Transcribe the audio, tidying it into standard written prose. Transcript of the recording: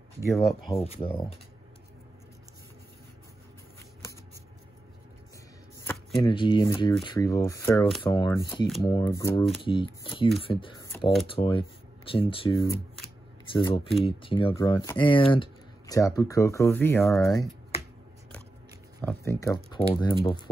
Give up hope, though. Energy, Energy Retrieval, Ferrothorn, Heatmor, Grookey, Cufant, Baltoy, Chintu, Sizzlipede, Team Yell Grunt, and Tapu Koko V. All right. I think I've pulled him before.